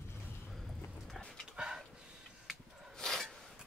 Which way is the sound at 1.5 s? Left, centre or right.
Centre.